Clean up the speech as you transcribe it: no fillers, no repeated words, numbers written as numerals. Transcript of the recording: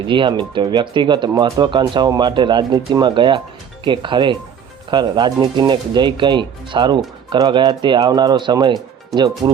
જી હા મિત્રો, વ્યક્તિગત મહત્વાકાંક્ષાઓ માટે રાજનીતિમાં ગયા કે ખરેખર રાજનીતિને જઈ કંઈ સારું કરવા ગયા તે આવનારો સમય જ પૂરું.